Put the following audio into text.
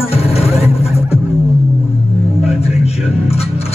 Attention.